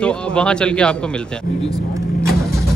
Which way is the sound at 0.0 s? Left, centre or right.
Centre.